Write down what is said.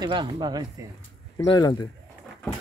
Va, este. ¿Quién va adelante?